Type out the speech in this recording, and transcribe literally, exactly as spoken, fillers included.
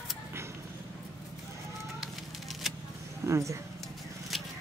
এই যে।